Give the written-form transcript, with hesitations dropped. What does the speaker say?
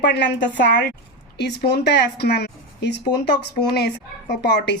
పడినంత salt ఈ స్పూన్తో వేస్తున్నాను. ఈ స్పూన్తో ఒక స్పూన్ వేసి ఒక పావు టీ.